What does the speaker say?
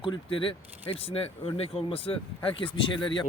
Kulüpleri hepsine örnek olması, herkes bir şeyler yap.